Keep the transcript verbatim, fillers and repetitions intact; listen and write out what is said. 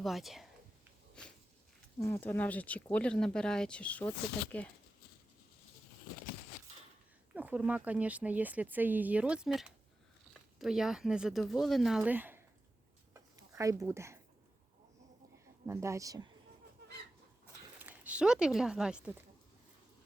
От вона вже чи колір набирає, чи що це таке. Ну, хурма, звісно, якщо це її розмір, то я не задоволена, але хай буде на дачі. Що ти вляглась тут?